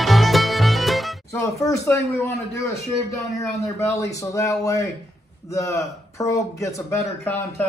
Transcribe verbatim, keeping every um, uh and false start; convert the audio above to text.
So the first thing we want to do is shave down here on their belly so that way the probe gets a better contact.